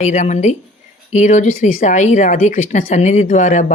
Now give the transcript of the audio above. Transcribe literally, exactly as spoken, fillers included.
సాయిరామండి. ఈరోజు శ్రీ సాయి రాధే కృష్ణ సన్నిధి ద్వారా.